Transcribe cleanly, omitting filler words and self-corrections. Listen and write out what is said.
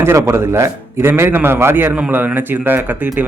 போகிறதில்ல. இதேமாரி நம்ம வாதியார் நம்மளை நினச்சிருந்தா கற்றுக்கிட்டு.